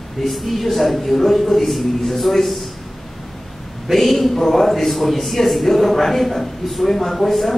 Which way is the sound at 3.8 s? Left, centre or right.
Centre.